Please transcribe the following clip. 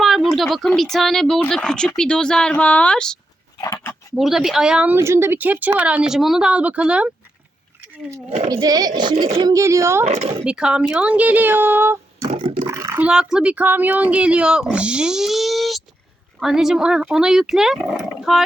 Var burada. Bakın bir tane burada küçük bir dozer var. Burada bir ayağının ucunda bir kepçe var anneciğim. Onu da al bakalım. Bir de şimdi kim geliyor? Bir kamyon geliyor. Kulaklı bir kamyon geliyor. Jşt. Anneciğim ona yükle.